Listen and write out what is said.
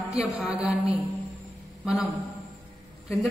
పాఠ్య భాగాన్ని మనం క్రింద.